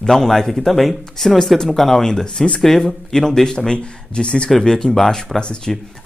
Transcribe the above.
Dá um like aqui também. Se não é inscrito no canal ainda, se inscreva e não deixe também de se inscrever aqui embaixo para assistir.